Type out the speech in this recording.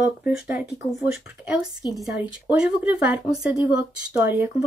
Para eu estar aqui convosco, porque é o seguinte, Isauritos. Hoje eu vou gravar um study vlog de história. Como